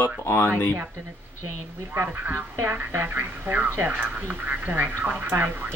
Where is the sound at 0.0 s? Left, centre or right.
Left.